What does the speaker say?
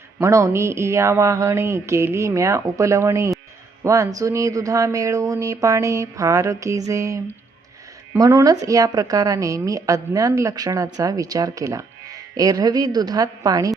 म्हणोनी इया वाहणी केली म्या उपलवणी, वांचुनी दुधा मेळवूनी पाणी फार कीजे. म्हणूनच या प्रकाराने मी अज्ञान लक्षणाचा विचार केला. एरवी दुधात पाणी.